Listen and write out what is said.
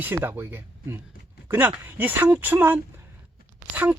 드신다고 이게. 그냥 이 상추만.